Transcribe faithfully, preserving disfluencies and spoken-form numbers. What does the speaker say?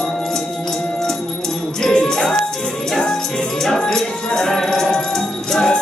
Giddy up, giddy up, giddy up, it's red.